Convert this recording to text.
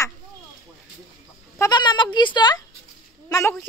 Papa, mama ko kiss to? Mama ko.